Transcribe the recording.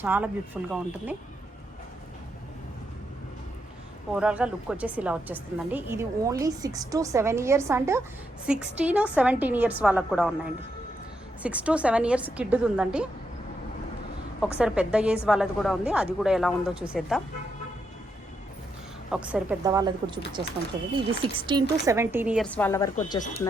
చాలా బ్యూటిఫుల్గా ఉంటుంది. ఓవరాల్గా లుక్ వచ్చేసి ఇలా వచ్చేస్తుందండి. ఇది only 6 to 7 years and 16, 17 years వాళ్ళకు కూడా ఉన్నాయండి. 6 to 7 years కిడ్ది ఉందండి. ఒకసారి పెద్ద ఏజ్ వాళ్ళది కూడా ఉంది, అది కూడా ఎలా ఉందో చూసేద్దాం. ఒకసారి పెద్ద వాళ్ళది కూడా చూపించేస్తాం చూడండి. ఇది 16 to 17 years వాళ్ళ వరకు వచ్చేస్తుంది.